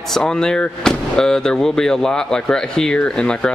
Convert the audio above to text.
On there, there will be a light like right here and like right